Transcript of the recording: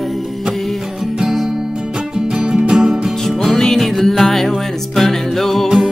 But you only need the light when it's burning low.